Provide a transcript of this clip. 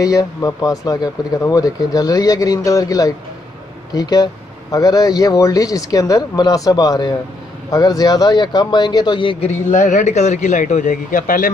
है, मैं पास ला के आपको दिखाता हूँ। वो देखें जल रही है ग्रीन कलर की लाइट, ठीक है। अगर ये वोल्टेज इसके अंदर मुनासिब आ रहे हैं, अगर ज़्यादा या कम आएंगे तो ये green light red colour की लाइट हो जाएगी। क्या पहले।